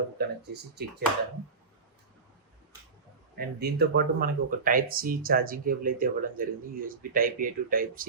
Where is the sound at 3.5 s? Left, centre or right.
Right.